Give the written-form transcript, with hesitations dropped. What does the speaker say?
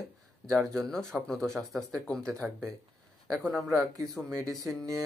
যার জন্য স্বপ্নদোষ আস্তে আস্তে কমতে থাকবে। এখন আমরা কিছু মেডিসিন নিয়ে।